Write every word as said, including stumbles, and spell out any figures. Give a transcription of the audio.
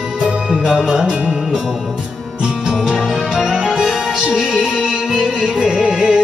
我慢の糸ちぎれ。